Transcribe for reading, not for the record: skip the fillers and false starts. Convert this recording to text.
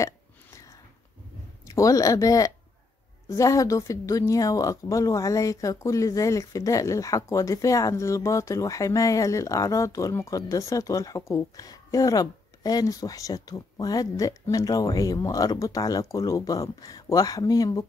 والآباء زهدوا في الدنيا وأقبلوا عليك، كل ذلك فداء للحق ودفاعا للباطل وحماية للأعراض والمقدسات والحقوق. يا رب آنس وحشتهم وهدئ من روعهم وأربط على قلوبهم وأحميهم.